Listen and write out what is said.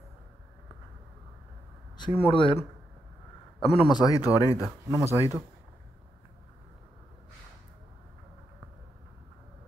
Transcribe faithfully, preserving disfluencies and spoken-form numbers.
Sin morder. Dame unos masajitos, Marianita. Unos masajitos.